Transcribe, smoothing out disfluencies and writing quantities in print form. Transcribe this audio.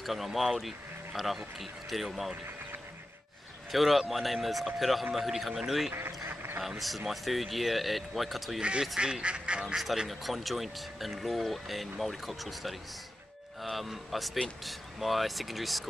Tikanga Māori, arā hoki ko te reo Māori. Kia ora, my name is Aperahama Hurihanganui. This is my third year at Waikato University. I'm studying a conjoint in law and Māori cultural studies. I spent my secondary school